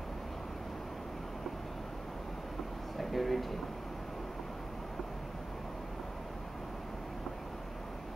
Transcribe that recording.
Security.